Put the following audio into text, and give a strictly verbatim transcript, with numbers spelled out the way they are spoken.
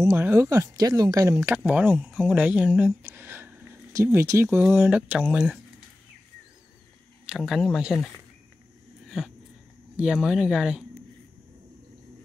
Mà nó ướt chết luôn cây này mình cắt bỏ luôn, không có để cho nó chiếm vị trí của đất trồng mình. Cận cảnh các bạn xem này, da mới nó ra đây.